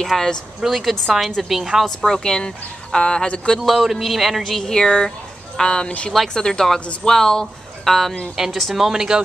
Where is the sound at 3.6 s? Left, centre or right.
Centre.